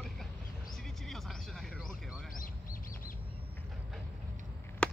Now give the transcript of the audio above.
チリチリを探して投げる。オッケー、わかりました。